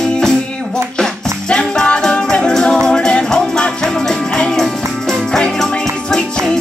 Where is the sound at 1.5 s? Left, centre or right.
Centre.